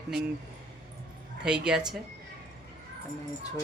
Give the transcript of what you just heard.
થઈ ગયા છે, તમે જોઈ.